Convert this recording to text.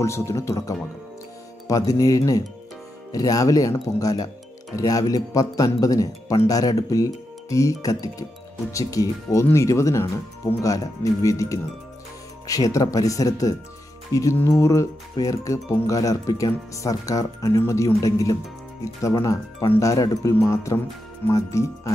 മഹോത്സവത്തിന് തുടക്കമാകും. 17-ന് രാവിലെയാണ് പൊങ്കാല. രാവിലെ 10:50 പണ്ടാരടുപ്പിൽ തീ കത്തിക്കും. ഉച്ചയ്ക്ക് 1:20 പൊങ്കാല നിവേദിക്കുന്നത്. ക്ഷേത്ര പരിസരത്ത് 200 പേർക്ക് പൊങ്കാല അർപ്പിക്കാൻ സർക്കാർ അനുമതിയുണ്ടെങ്കിലും ഇത്തവണ പണ്ടാരടുപ്പിൽ മാത്രം മതി.